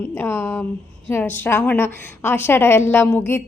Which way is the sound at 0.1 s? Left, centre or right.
Left.